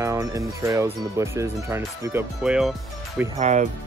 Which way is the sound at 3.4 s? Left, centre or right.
Right.